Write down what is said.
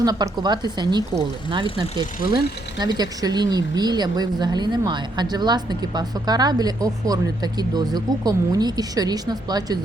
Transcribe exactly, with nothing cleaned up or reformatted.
Паркуватися ніколи, навіть на п'ять хвилин, навіть якщо ліній білі або їх взагалі немає, адже власники Пасо Карабілі оформлюють такий дозвіл у комуні і щорічно сплачують.